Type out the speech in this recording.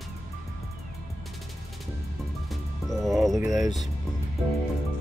Oh, look at those.